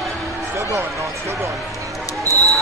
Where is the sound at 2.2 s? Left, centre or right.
Right.